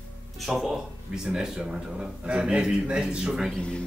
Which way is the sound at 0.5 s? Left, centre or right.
Centre.